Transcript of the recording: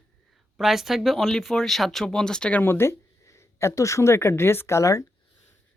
Price থাকবে only for 750 টাকার মধ্যে। এত সুন্দর একটা ড্রেস কালার।